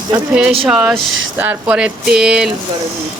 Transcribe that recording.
Face wash, তারপরে তেল।